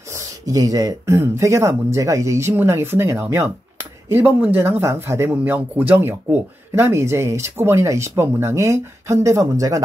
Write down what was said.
이게 이제 세계사 문제가 이제 20문항이 수능에 나오면 1번 문제는 항상 4대 문명 고정이었고, 그 다음에 이제 19번이나 20번 문항에 현대사 문제가